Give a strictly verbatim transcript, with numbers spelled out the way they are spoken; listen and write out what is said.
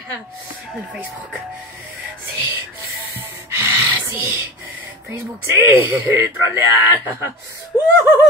En el Facebook. Sí. Sí. Facebook, sí. Trolear. Uh.